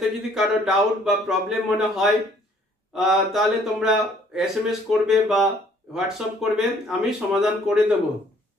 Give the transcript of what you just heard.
যদি কারো ডাউট বা প্রবলেম মনে হয় তাহলে তোমরা SMS করবে বা হোয়াটসঅ্যাপ করবে, আমি সমাধান করে দেব।